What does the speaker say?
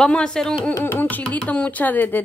Vamos a hacer un chilito mucha de